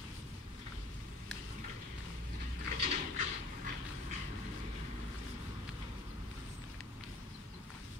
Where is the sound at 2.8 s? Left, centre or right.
Right.